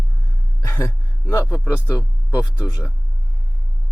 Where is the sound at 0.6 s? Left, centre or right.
Left.